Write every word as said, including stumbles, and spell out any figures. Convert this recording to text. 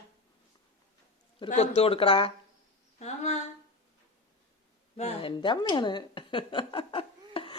ഒരു കൊത്തു കൊടുക്കടാ. എന്റെ അമ്മയാണ്.